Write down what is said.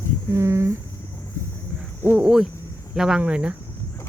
อุ้ย ระวังหน่อยนะ